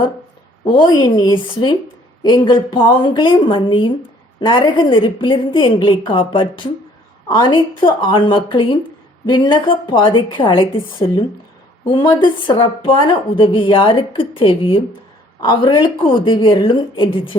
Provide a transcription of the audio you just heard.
ஓ என் இயேசுவே, எங்கள் பாவங்களை மன்னியும், நரக நெருப்பிலிருந்து எங்களை காப்பாற்றும், அனைத்து ஆன்மாக்களையும் விண்ணக பாதைக்கு அழைத்து செல்லும். உமது சிறப்பான உதவி யாருக்கு தேவையோ அவர்களுக்கு உதவி அருளும் என்று.